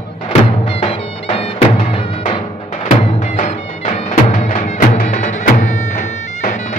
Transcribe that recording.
(no speech)